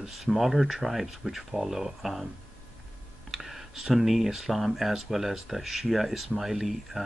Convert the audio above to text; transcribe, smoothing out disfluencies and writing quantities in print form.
Smaller tribes which follow Sunni Islam as well as the Shia Ismaili.